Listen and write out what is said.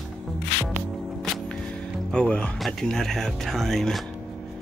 Oh well, I do not have time.